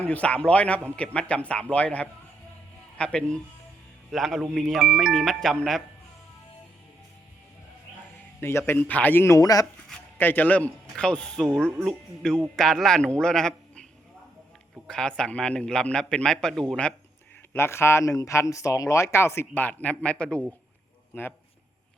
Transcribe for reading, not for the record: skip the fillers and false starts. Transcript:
อยู่300นะครับ ผมเก็บมัดจำ300นะครับ ถ้าเป็น รางอลูมิเนียมไม่มีมัดจำนะครับ นี่จะเป็นผายิงหนูนะครับ ใกล้จะเริ่มเข้าสู่ฤดูการล่าหนูแล้วนะครับ ลูกค้าสั่งมาหนึ่งลำนะครับ เป็นไม้ประดู่นะครับ ราคา1,290 บาทนะครับ ไม้ประดู่ นะครับ